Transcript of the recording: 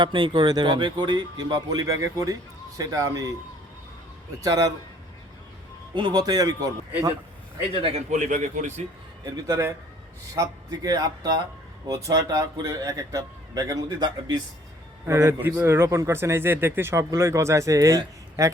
আপনি করে দেবেন? টবে করি কিংবা পলিব্যাগে করি, সেটা আমি চারার অনুভূতেই আমি করব। এই যে দেখেন পলিব্যাগে করেছি, এর ভিতরে 7 থেকে 8টা ও 6টা করে এক একটা ব্যাগের মধ্যে বীজ রোপণ করছেন। এই যে দেখতে সবগুলোই গজাইছে। এই হ্যাঁ। এক।